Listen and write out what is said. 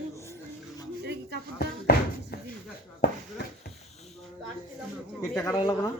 কেকটা কাটা লাগবে না?